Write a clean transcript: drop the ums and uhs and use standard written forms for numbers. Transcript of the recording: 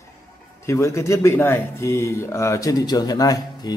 Thì với cái thiết bị này thì trên thị trường hiện nay thì